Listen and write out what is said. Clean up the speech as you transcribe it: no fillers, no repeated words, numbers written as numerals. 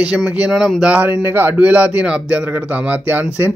විශේෂයෙන්ම කියනවා නම් මුදාහරින එක අඩු වෙලා තියෙන අභ්‍යන්තර කටයුතු අමාත්‍යාංශයෙන්.